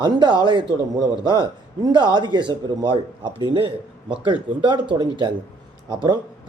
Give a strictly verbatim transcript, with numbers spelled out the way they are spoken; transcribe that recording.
அந்த ஆலயத்தோட மூலவர் தான் இந்த ஆதிகேசவ பெருமாள் அப்படின்னு மக்கள் கொண்டாட தொடங்கிட்டாங்க. அப்புறம்.